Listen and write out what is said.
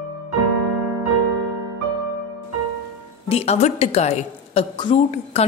The Avattukkai, a crude